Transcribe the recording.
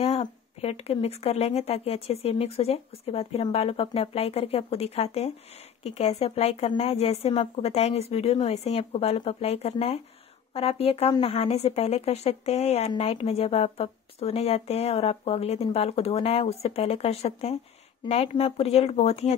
फेंट के मिक्स कर लेंगे ताकि अच्छे से ये मिक्स हो जाए। उसके बाद फिर हम बालों पर अपने अप्लाई करके आपको दिखाते हैं कि कैसे अप्लाई करना है। जैसे हम आपको बताएंगे इस वीडियो में वैसे ही आपको बालों पर अप्लाई करना है। और आप ये काम नहाने से पहले कर सकते हैं या नाइट में जब आप सोने जाते हैं और आपको अगले दिन बाल को धोना है उससे पहले कर सकते हैं। नाइट में आपको रिजल्ट बहुत ही